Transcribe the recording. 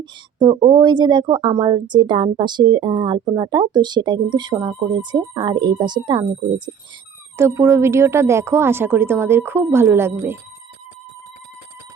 তো ওই যে দেখো আমার যে ডান পাশের আলপনাটা, তো সেটা কিন্তু সোনা করেছে, আর এই পাশেরটা আমি করেছি। তো পুরো ভিডিওটা দেখো, আশা করি তোমাদের খুব ভালো লাগবে।